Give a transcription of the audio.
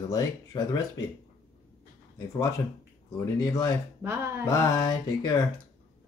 A like, try the recipe. Thanks for watching. Fluent Indian Life. Bye. Bye. Take care.